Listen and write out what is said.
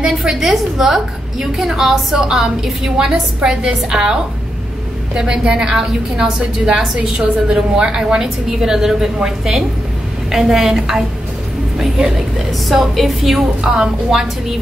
And then for this look, you can also, if you want to spread this out, the bandana out, you can also do that so it shows a little more. I wanted to leave it a little bit more thin. And then I my hair like this. So if you want to leave